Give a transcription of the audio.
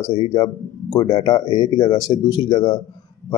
से ही जब कोई डाटा एक जगह से दूसरी जगह।